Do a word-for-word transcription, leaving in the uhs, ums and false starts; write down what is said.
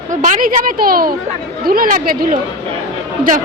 বাড়ি যাবে তো, ধুলো লাগবে, ধুলো। যাও।